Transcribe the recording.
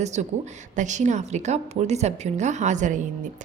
సదస్సుకు దక్షిణాఫ్రికా పూర్తి సభ్యునిగా హాజరయ్యింది.